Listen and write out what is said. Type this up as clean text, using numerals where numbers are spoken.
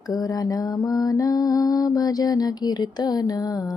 करा नमन भजन कीर्तन.